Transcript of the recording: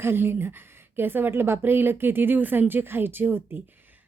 खाल्ली ना की असं वाटलं बापरे, हिला किती दिवसांची खायची होती.